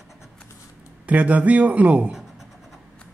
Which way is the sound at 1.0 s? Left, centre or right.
Right.